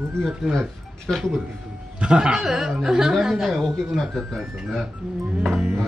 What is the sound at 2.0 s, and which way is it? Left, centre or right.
A woman's voice, right.